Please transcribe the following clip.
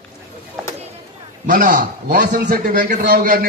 మన వాసంశెట్టి వెంకటరావు గారిని.